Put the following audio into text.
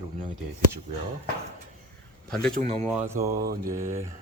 운영이 되어 있으시고요. 반대쪽 넘어와서 이제